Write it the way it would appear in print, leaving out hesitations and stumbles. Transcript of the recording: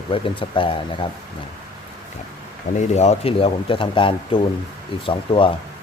ไว้เป็น spare นะครับนะครับวันนี้เดี๋ยวที่เหลือผมจะทำการจูนอีก 2 ตัว